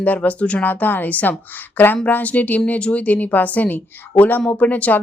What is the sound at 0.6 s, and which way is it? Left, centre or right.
Speech, left.